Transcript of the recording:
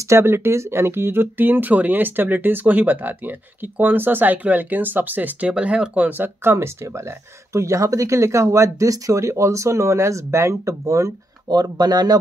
Stabilities यानी कि ये जो तीन थ्योरी हैं स्टेबिलिटीज को ही बताती हैं कि कौन सा साइक्लोएल्केन सबसे स्टेबल है और कौन सा कम स्टेबल है। तो यहाँ पे देखिए लिखा हुआ है this theory also known as bent bond और बनाना।